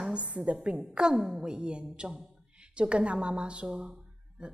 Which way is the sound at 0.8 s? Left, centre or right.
Centre.